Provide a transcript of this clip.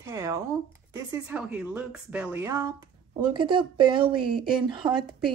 Tail. This is how he looks belly up. Look at the belly in hot pink.